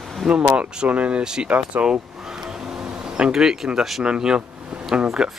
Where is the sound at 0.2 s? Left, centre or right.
Centre.